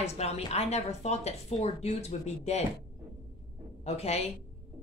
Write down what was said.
But I mean, I never thought that 4 dudes would be dead. Okay?